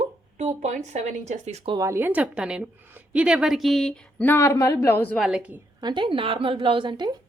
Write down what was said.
2.7 inches తీసుకోవాలి అని చెప్తాను నేను. ఇది ఎవరికి? నార్మల్ బ్లౌజ్ వాళ్ళకి. అంటే నార్మల్ బ్లౌజ్ అంటే